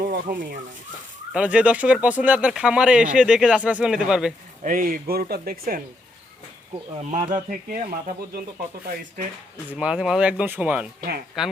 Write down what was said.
রকম ইয়ে নাই। তাহলে যে দর্শকের পছন্দ আপনার খামারে এসে দেখে যাচাই বাছাই করে নিতে পারবে। এই গরুটা দেখছেন, মাজা থেকে মাথা পর্যন্ত কতটা স্ট্রেট। জি, মাঝে মাঝে একদম সমান। হ্যাঁ। কান।